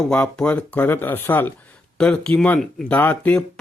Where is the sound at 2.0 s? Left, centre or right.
Centre.